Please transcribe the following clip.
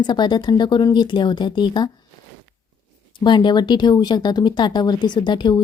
चपात्या थंड करून घेतल्या होत्या, ते एका भांड्यावरती ठेवू शकता, तुम्ही ताटावरती सुद्धा ठेवू.